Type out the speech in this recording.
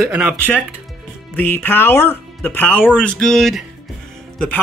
And I've checked the power. The power is good. The